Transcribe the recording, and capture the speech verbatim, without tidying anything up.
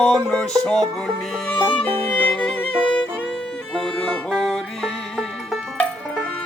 সব নিল গৌর হরি।